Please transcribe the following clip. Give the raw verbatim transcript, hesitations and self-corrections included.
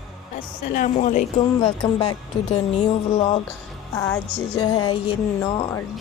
अस्सलामुअलैकुम, welcome back to the new vlog। आज जो है ये नौ।